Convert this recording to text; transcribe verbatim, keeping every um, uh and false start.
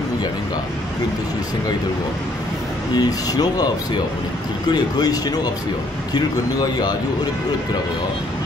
천국이 아닌가 그런 뜻이 생각이 들고, 이 신호가 없어요. 길거리에 거의 신호가 없어요. 길을 건너가기가 아주 어렵, 어렵더라고요.